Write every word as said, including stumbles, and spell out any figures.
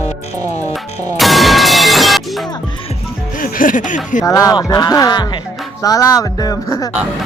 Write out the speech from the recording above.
ซาร่าเหมือนเดิม ซาร่าเหมือนเดิม